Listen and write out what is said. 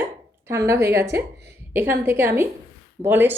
ঠান্ডা হয়ে গেছে। এখান থেকে আমি বলের